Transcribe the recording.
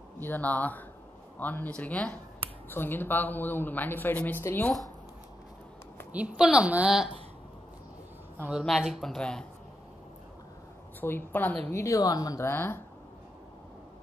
இதை நான் ஆன் பண்ணி வச்சுருக்கேன். ஸோ இங்கேருந்து பார்க்கும்போது உங்களுக்கு மேக்னிஃபைடு இமேஜ் தெரியும். இப்போ நான் ஒரு மேஜிக் பண்ணுறேன். ஸோ இப்போ நான் அந்த வீடியோ ஆன் பண்ணுறேன்.